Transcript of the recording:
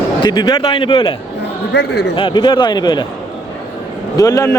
Biber de aynı böyle. Biber de öyle. He, biber de aynı böyle. Döllenme.